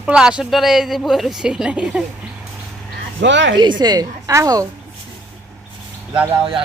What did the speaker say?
পোলা আসর ডরে এই যে বয়ে রয়েছে নাই। কি হইছে? আহো।